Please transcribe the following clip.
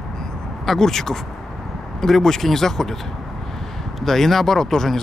Огурчиков грибочки не заходят. Да, и наоборот тоже не